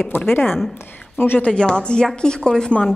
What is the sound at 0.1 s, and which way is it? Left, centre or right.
Speech, left.